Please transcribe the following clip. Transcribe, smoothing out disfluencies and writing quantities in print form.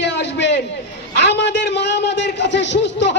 আসবেন। আমাদের মা আমাদের কাছে সুস্থ।